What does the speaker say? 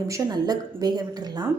நிமிஷம் நல்லா வேக விட்டுடலாம்.